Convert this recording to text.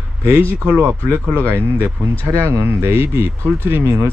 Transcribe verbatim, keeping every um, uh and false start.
베이지 컬러와 블랙 컬러가 있는데 본 차량은 네이비 full trimming을